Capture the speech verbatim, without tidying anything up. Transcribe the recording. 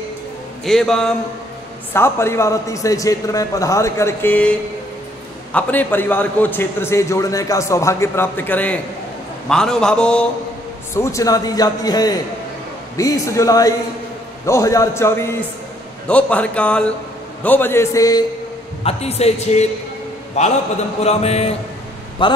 एवं सा परिवार अतिशय क्षेत्र में पधार करके अपने परिवार को क्षेत्र से जोड़ने का सौभाग्य प्राप्त करें। मानव भावों, सूचना दी जाती है बीस जुलाई दो हज़ार चौबीस दोपहर काल दो बजे से अतिशय क्षेत्र बाड़ा पदमपुरा में।